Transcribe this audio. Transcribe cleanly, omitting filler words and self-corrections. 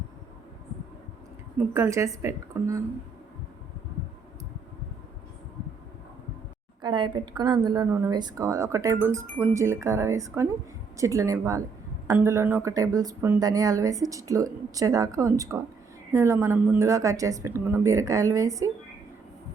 ముక్కలు చేసి పెట్టుకున్నాను. కడాయి పెట్టుకొని అందులో నూనె వేసుకోవాలి. 1 టేబుల్ స్పూన్ జీలకర్ర వేసుకొని చిట్లనివ్వాలి. అందులోనూ 1 టేబుల్ స్పూన్ ధనియాలు వేసి చిట్లు వచ్చేదాకా ఉంచుకోవాలి. ఇందులో మనం ముందుగా కట్ చేసి పెట్టుకున్న బీరకాయలు వేసి.